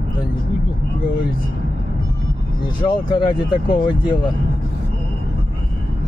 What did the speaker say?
Да не буду говорить. Не жалко ради такого дела.